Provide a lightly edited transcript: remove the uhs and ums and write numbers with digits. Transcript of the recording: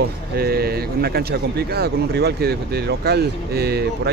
En una cancha complicada, con un rival que de local por ahí.